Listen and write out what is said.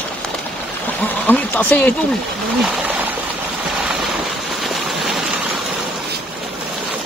Ang tasi, idol.